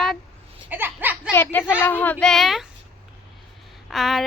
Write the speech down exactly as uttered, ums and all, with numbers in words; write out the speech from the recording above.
কেটে ফেলা হবে। আর।